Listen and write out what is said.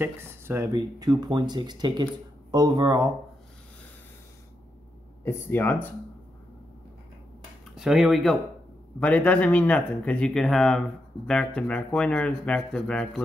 So that'd be 2.6 tickets overall. It's the odds. So here we go. But it doesn't mean nothing because you could have back-to-back winners, back-to-back.